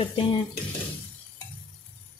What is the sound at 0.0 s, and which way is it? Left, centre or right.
Speech, left.